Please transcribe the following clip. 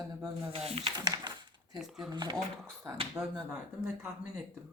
Tane bölme vermiştim. Test yanımda 19 tane bölme verdim ve tahmin ettim.